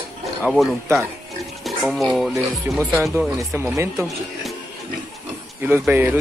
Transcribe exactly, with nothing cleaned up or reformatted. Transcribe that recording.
A voluntad, como les estoy mostrando en este momento. Y los bebederos.